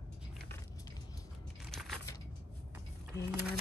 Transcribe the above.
And